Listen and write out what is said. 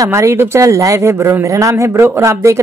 हमारे YouTube channel live है bro. मेरा नाम है ब्रो और आप देख